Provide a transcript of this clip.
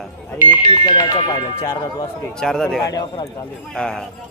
आणि 31ला द्यायचा फायनल. चार दात वासरू आहे. चार दात आहे का? गाड्या वापरायला चालू आहे. हां हां.